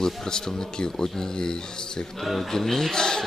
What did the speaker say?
Представників однієї з цих трьох дільниць.